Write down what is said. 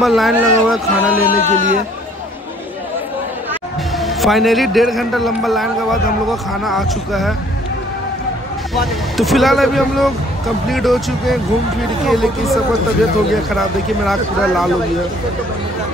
Line लगा हुआ है खाना लेने के लिए। फाइनली 1.5 घंटा लंबा लाइन के बाद हम लोग का खाना आ चुका है। तो फिलहाल अभी हम लोग कंप्लीट हो चुके हैं घूम फिर के, लेकिन सबका तबीयत हो गया ख़राब। देखिए मेरा आँख पूरा लाल हो गया।